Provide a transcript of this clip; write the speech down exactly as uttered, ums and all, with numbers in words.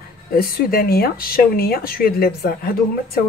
السودانية، الشاونيه، شوية د الابزار. هادو هما التوابل.